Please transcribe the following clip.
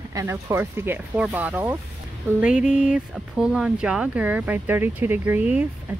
And of course you get 4 bottles. Ladies, a pull-on jogger by 32 Degrees,